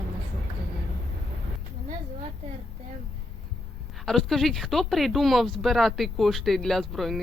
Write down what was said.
Нашу країну. Мене звати Артем. А розкажіть, хто придумав збирати кошти для Збройних